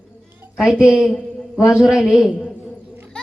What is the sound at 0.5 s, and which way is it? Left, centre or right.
A woman's voice, centre.